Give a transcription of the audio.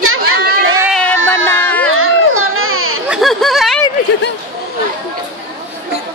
Menang.